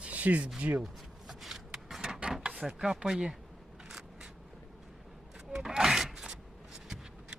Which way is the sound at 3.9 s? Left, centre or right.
Centre.